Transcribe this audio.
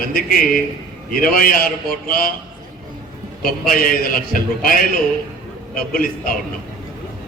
మందికి 26 కోట్ల 95 లక్షల రూపాయలు డబ్బులు ఇస్తా ఉన్నాం.